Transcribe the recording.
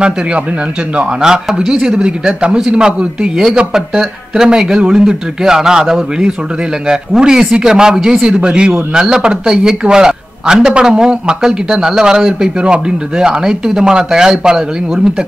தெரியும் அப்படின்னு நினைச்சிருந்தோம். ஆனா விஜய் சேதுபதி கிட்ட தமிழ் சினிமா குறித்து ஏகப்பட்ட திறமைகள் ஒளிந்துட்டு இருக்கு. ஆனா அதை அவர் வெளியே சொல்றதே இல்லைங்க. கூடிய சீக்கிரமா விஜய் சேதுபதி ஒரு நல்ல படத்தை இயக்குவார், அந்த படமும் மக்கள் கிட்ட நல்ல வரவேற்பை பெறும் அப்படின்றது அனைத்து விதமான தயாரிப்பாளர்களின் ஒருமித்த.